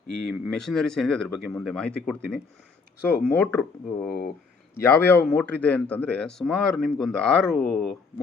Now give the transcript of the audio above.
ಈ ಮೆಷಿನರೀಸ್ ಏನಿದೆ ಅದ್ರ ಬಗ್ಗೆ ಮುಂದೆ ಮಾಹಿತಿ ಕೊಡ್ತೀನಿ. ಸೊ ಮೋಟ್ರು ಯಾವ್ಯಾವ ಮೋಟ್ರ್ ಇದೆ ಅಂತಂದರೆ ಸುಮಾರು ನಿಮಗೊಂದು 6.